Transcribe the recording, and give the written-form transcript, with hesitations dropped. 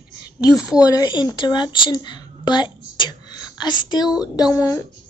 you for the interruption, but I still don't want.